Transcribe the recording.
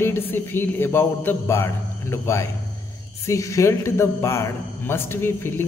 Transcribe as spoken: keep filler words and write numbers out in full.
Did she feel about the bird and why? She felt the bird must be feeling.